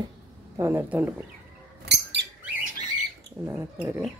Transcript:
വന്നെടുത്തോണ്ട് പോകും. എന്നാണ് ഇപ്പോൾ ഒരു.